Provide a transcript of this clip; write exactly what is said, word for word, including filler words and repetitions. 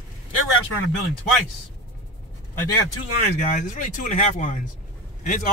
It wraps around the building twice. Like, they have two lines, guys. It's really two and a half lines. And it's all.